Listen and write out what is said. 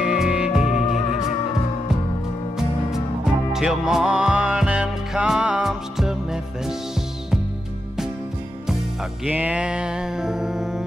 Till morning comes to Memphis again.